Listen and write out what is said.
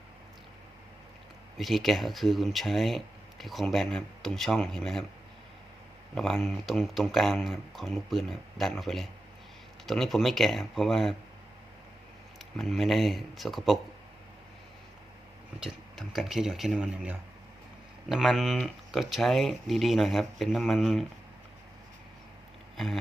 วิธีแกะก็คือคุณใช้ไขควงแบนครับ ตรงช่องเห็นไหมครับ ระวังตรงกลางครับของลูกปืนครับดันออกไปเลย ตรงนี้ผมไม่แกะครับเพราะว่า มันไม่ได้สกปรก ผมจะทำการแค่หยอดแค่น้ำมันอย่างเดียว น้ำมันก็ใช้ดีๆหน่อยครับ เป็นน้ำมัน